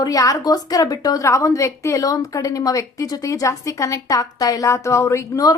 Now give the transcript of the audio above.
ಅವ್ರು ಯಾರಿಗೋಸ್ಕರ ಬಿಟ್ಟೋದ್ರು ಆ ಒಂದು ವ್ಯಕ್ತಿ ಎಲ್ಲೋ ಒಂದ್ ಕಡೆ ನಿಮ್ಮ ವ್ಯಕ್ತಿ ಜೊತೆಗೆ ಜಾಸ್ತಿ ಕನೆಕ್ಟ್ ಆಗ್ತಾ ಇಲ್ಲ, ಅಥವಾ ಅವರು ಇಗ್ನೋರ್.